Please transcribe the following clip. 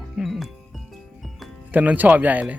ถนนชอบใหญ่เลย